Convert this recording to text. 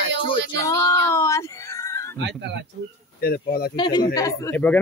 No. Ahí está la chucha. ¿Qué le pasa a la chucha a la gente? ¿Y por qué?